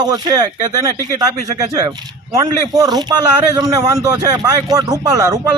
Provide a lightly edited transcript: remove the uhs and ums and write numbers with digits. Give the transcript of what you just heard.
છે કે તેને ટિકિટ આપી શકે છે. ઓનલી ફોર રૂપાલા હારે જ અમને વાંધો છે. બાયકોટ રૂપાલા, રૂપાલા.